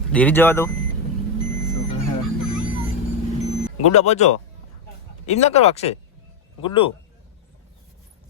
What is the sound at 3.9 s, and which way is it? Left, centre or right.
Speech, left.